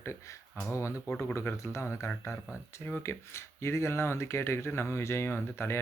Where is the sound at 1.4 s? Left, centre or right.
Left.